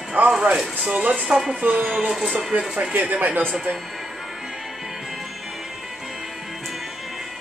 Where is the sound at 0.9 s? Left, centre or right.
Right.